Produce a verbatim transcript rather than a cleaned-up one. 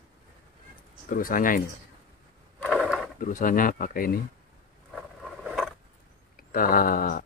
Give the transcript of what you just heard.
Terusannya ini, terusannya pakai ini. Kita.